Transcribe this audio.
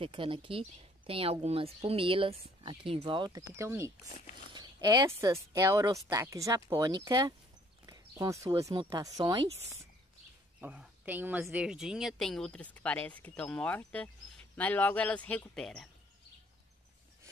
Secando aqui, tem algumas pumilas aqui em volta, aqui tem um mix. Essas é a Orostachys japônica, com suas mutações. Ó, tem umas verdinhas, tem outras que parece que estão mortas, mas logo elas recuperam.